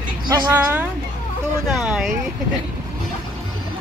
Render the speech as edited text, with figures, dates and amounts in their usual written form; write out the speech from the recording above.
Aha! Tunay.